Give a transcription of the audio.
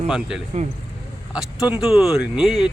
ಅಂತೇಳಿ ಅಷ್ಟೊಂದು.